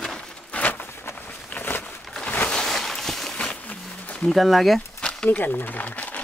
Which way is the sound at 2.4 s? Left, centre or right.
Centre.